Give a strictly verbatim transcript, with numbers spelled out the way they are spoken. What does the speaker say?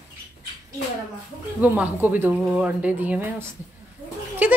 वो माहू को भी दो अंडे दिए हुए हैं उसने। किधर?